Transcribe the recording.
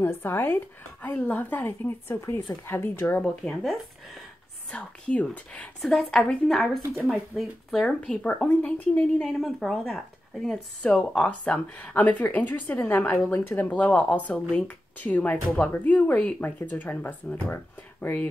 The side. I love that. I think it's so pretty. It's like heavy, durable canvas. So cute. So that's everything that I received in my Flair and Paper. Only $19.99 a month for all that. I think that's so awesome. If you're interested in them, I will link to them below. I'll also link to my full blog review where my kids are trying to bust in the door, where you